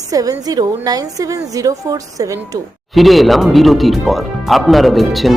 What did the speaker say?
70970472। ফিরে এলাম বিরতির পর। আপনারা দেখছেন।